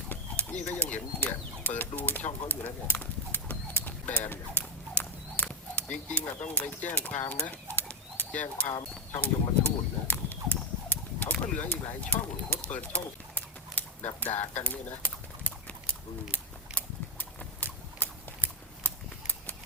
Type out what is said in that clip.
นี่ก็ยังเห็นเนี่ย เปิดดูช่องเขาอยู่นะเนี่ย แบนน่ะ จริงๆอ่ะต้องไปแจ้งความนะ แจ้งความช่องยมทูตนะ เขาก็เหลืออีกหลายช่องเขาเปิดช่อง แบบด่ากันเนี่ยนะ